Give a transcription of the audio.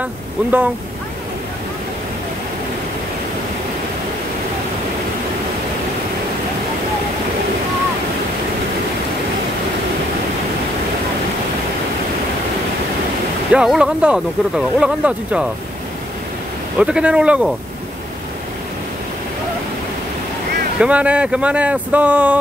운동. 야, 올라간다. 너 그러다가 올라간다 진짜. 어떻게 내려오려고? 그만해, 그만해, 스톱.